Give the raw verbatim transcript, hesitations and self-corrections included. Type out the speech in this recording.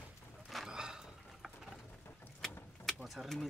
पछाड।